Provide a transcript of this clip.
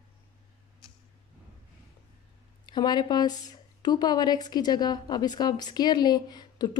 हमारे पास 2 power x की जगह अब इसका आप स्क्वायर लें तो 2।